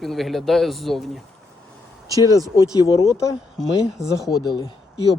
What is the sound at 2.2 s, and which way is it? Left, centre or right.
Speech, centre.